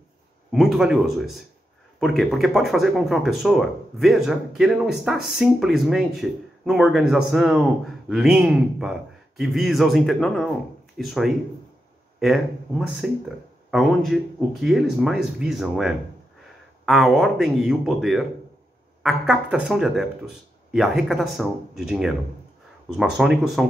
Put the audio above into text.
Muito valioso esse. Por quê? Porque pode fazer com que uma pessoa veja que ele não está simplesmente numa organização limpa, que visa os interesses. Não, não. Isso aí é uma seita, onde o que eles mais visam é a ordem e o poder, a captação de adeptos e a arrecadação de dinheiro. Os maçônicos são